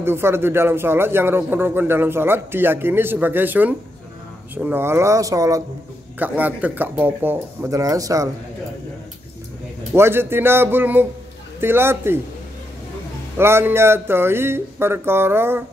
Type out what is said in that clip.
Fardu dalam sholat, yang rukun-rukun dalam sholat diyakini sebagai sunnah. Allah sholat gak ngadeg gak popo, mboten asal. Wajtinabul mubtilati lan ngadohi perkara.